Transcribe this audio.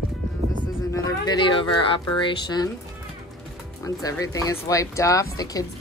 This is another video of our operation. Once everything is wiped off, the kids